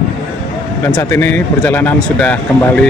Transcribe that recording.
Dan saat ini perjalanan sudah kembali.